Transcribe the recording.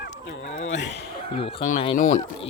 โอ้ยอยู่ข้างในนู่น